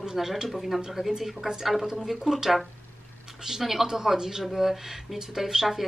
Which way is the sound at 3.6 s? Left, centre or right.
Centre.